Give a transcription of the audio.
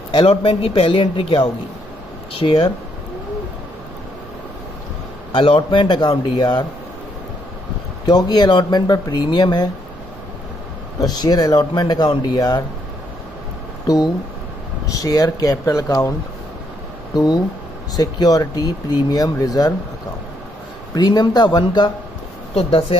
Allotment की पहली entry क्या होगी? Share allotment account DR, क्योंकि अलॉटमेंट पर प्रीमियम है तो share allotment account DR to share capital account to security premium reserve account. Premium था 1 का तो 10,000।